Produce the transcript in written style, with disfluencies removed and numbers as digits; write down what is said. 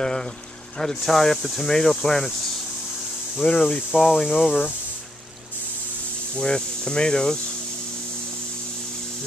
I had to tie up the tomato plant. It's literally falling over with tomatoes.